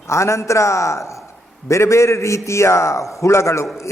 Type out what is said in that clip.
ಆನಂತರ ಬೇರೆ ಬೇರೆ ರೀತಿಯ ಹುಳಗಳು.